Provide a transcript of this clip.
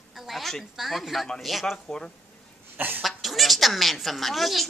A laugh and fun, Actually, talking about money, you got a quarter? What? Don't ask the man for money.